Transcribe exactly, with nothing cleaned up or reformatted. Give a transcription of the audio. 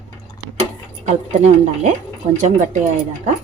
కలుపుతూనే ఉండాలి కొంచెం గట్టిగా అయ్యేదాకా.